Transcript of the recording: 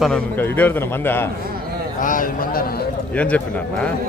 ఇదే మందా? ఏం చెప్పినారనా?